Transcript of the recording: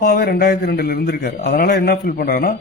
அப்பாவே 2002 இருந்திருக்காரு. அதனால என்ன ஃபீல் பண்றாருன்னா,